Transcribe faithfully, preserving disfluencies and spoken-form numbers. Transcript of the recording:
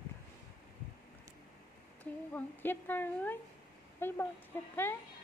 ជីបងជាតិតាអើយអីបងជាតិតា។